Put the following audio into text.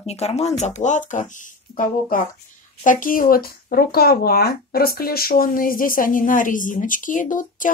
Не карман, заплатка, у кого как. Такие вот рукава расклешенные. Здесь они на резиночке идут.